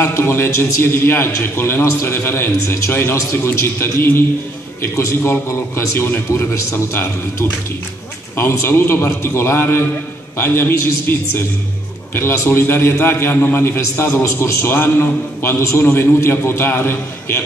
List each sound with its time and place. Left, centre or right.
0.0 s a man's voice: left